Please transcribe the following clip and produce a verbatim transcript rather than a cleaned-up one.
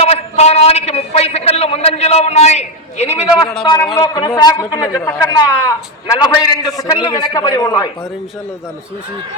స్థానానికి ముప్పై సెకండ్లు ముందంజలో ఉన్నాయి. ఎనిమిదవ స్థానంలో కొనసాగుతున్న జత కన్నా నలభై రెండు సెకండ్లు వెనకబడి ఉన్నాయి. పది నిమిషాలు దాన్ని చూసి.